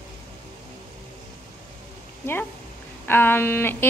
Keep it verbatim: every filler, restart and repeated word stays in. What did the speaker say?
Yeah. Um,